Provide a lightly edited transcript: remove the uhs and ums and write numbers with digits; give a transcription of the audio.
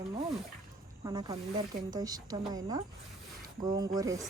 మనకందరికి ఎంతో ఇష్టమైన గోంగూర.